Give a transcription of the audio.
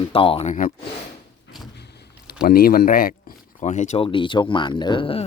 ต่อนะครับ วันนี้วันแรกขอให้โชคดีโชคหมานเด้อ